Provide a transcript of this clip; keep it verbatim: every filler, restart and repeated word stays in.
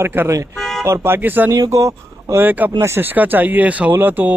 कर रहे हैं। और पाकिस्तानियों को एक अपना शशका चाहिए, सहूलत हो।